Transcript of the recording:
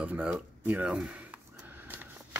Of note, you know.